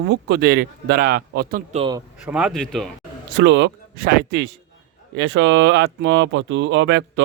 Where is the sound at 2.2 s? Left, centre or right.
Centre.